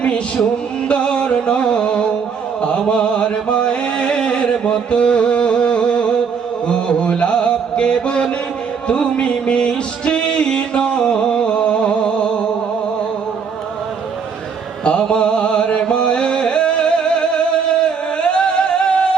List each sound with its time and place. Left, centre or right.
0.9 s music: left
2.6 s chant: left
6.7 s music: left
14.8 s music: left